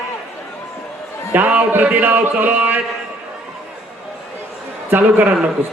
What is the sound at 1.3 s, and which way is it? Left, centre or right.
Speech, right.